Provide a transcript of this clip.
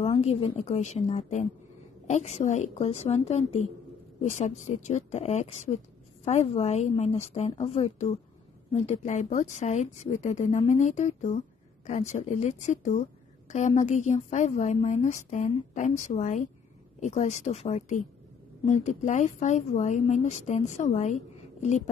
Ang given equation natin. Xy equals 120. We substitute the x with 5y minus 10 over 2. Multiply both sides with the denominator 2, cancel ulit si 2, kaya magiging 5y minus 10 times y equals to 40. Multiply 5y minus 10 sa y, ilipat.